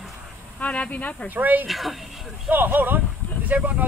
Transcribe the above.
Oh, that'd be no pressure. 3. Oh, hold on. Does everyone know?